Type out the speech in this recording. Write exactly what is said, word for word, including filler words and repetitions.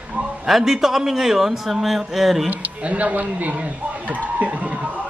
Andito kami ngayon sa Mount Airy. Ano na one day yan?